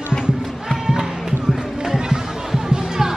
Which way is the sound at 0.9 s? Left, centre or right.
Centre.